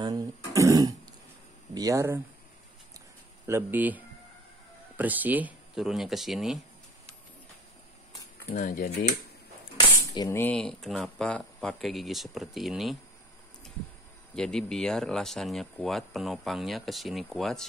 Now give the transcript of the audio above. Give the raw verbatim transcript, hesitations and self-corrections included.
Biar lebih bersih turunnya ke sini. Nah, jadi ini kenapa pakai gigi seperti ini. Jadi biar lasannya kuat, penopangnya ke sini kuat.